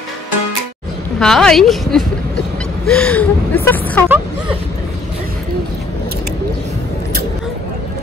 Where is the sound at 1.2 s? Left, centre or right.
Centre.